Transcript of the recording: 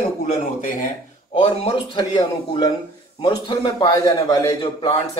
अनुकूलन होते हैं और मरुस्थलीय अनुकूलन, मरुस्थल में पाए जाने वाले जो प्लांट्स